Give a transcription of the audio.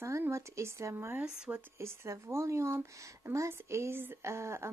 What is the mass? What is the volume? Mass is